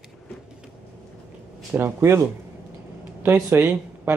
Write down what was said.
Tranquilo? Então é isso aí.